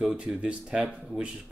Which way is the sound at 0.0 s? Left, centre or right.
Centre.